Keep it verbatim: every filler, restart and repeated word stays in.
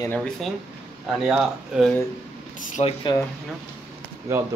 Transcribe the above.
And everything. And yeah, uh, it's like, uh, you know, we got the